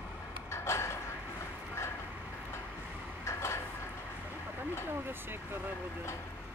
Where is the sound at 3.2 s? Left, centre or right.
Left.